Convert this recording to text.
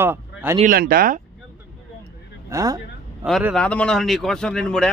అనిల్ అంట. అరే రాధమనోహర్ నీ కోసం 2-3.